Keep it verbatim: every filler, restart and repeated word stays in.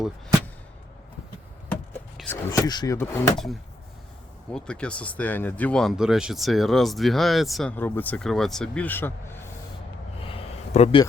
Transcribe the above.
Якісь ключі ще є дополнительні. Вот таке состояние. Диван, до речі, цей роздвигається, робиться кровать все більше. Пробіг.